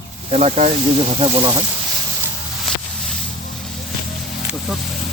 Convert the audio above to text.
এলাকায় যে যে ভাষায় বলা হয়। দর্শক,